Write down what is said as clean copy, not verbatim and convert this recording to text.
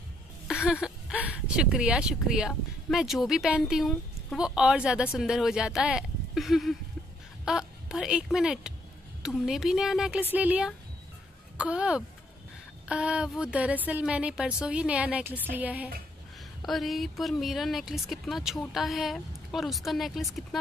शुक्रिया शुक्रिया, मैं जो भी पहनती हूँ वो और ज़्यादा सुंदर हो जाता है। पर एक मिनट, तुमने भी नया नेकलेस ले लिया? कब? वो दरअसल मैंने परसों ही नया नेकलेस लिया है। अरे पर मेरा नेकलेस कितना छोटा है और उसका नेकलेस कितना।